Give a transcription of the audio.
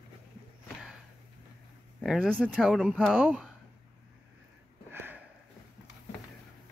There's us a totem pole.